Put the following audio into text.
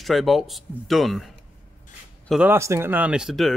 Tray bolts done. So the last thing that now needs to do